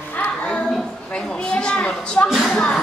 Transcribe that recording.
Ik weet het niet. Het lijkt me wel vies om dat spul.